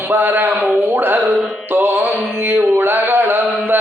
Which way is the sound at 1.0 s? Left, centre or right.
Right.